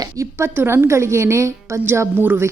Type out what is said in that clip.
20 ರನ್ಗಳಿಗೇನೆ Punjab 3.